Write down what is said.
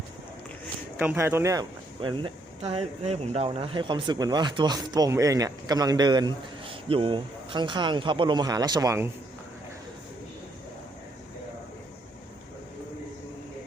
กำแพงตรงเนี้ยเหมือนถ้าให้ผมเดานะ ให้ความรู้สึกเหมือนว่าตัวผมเองเนี่ยกำลังเดิน อยู่ข้างๆพระบรมมหาราชวัง